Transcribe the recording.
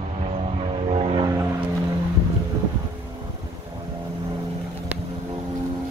(no speech)